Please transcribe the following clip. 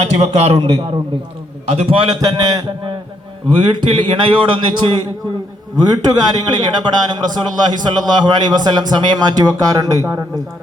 മാറ്റിവെക്കാറുണ്ട്. അതുപോലെ തന്നെ വീട്ടിൽ ഇണയോടൊന്നിച്ച് വീട്ടുകാര്യങ്ങളിൽ ഇടപെടാനും റസൂലുള്ളാഹി സ്വല്ലല്ലാഹു അലൈഹി വസല്ലം സമയം മാറ്റിവെക്കാറുണ്ട്.